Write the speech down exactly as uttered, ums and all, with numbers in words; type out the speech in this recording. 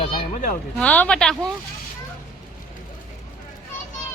મજા આવતી. હા બટા, હું.